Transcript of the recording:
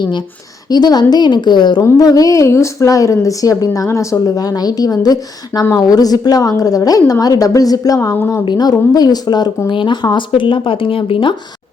இது வந்து எனக்கு ரொம்பவே யூஸ்ஃபுல்லாக இருந்துச்சு அப்படின்னு தாங்க நான் சொல்லுவேன். நைட்டி வந்து நம்ம ஒரு ஜிப்பில் வாங்குறத விட இந்த மாதிரி டபுள் ஜிப்பில் வாங்கணும் அப்படின்னா ரொம்ப யூஸ்ஃபுல்லாக இருக்குங்க. ஏன்னா ஹாஸ்பிட்டல்லாம் பார்த்தீங்க அப்படின்னா.